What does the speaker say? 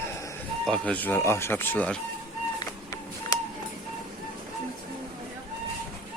Bakırcılar, ahşapçılar.